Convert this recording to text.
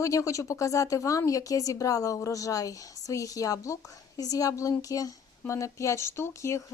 Сьогодні я хочу показати вам, як я зібрала урожай своїх яблук з яблуньки. У мене 5 штук їх.